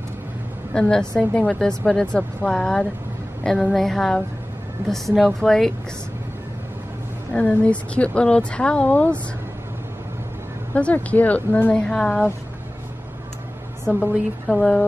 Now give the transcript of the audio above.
And the same thing with this, but it's a plaid. And then they have the snowflakes. And then these cute little towels. Those are cute. And then they have some Believe pillows.